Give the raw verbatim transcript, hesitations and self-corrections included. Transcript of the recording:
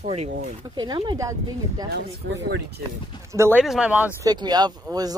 forty-one. Okay, now my dad's being a definite Now it's four forty-two. The latest my mom's picked me up was.